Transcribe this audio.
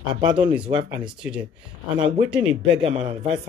Abandon his wife and his children. And na wetin he beg am and advise.